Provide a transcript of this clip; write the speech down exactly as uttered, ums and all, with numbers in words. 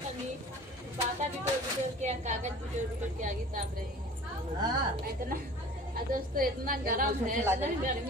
बाता बिटोर बिटोर के कागज बिटोर बिटोर के आगे ताप रहे हैं। हाँ। इतना दोस्तों इतना गरम है, इतना गर्मी।